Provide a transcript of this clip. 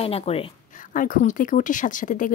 না করে। আর ঘুম থেকে উঠে সাথে সাথে দেখবে।